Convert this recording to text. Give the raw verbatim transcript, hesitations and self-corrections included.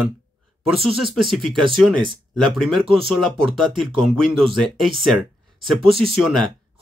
Por sus especificaciones, la primer consola portátil con Windows de Acer se posiciona.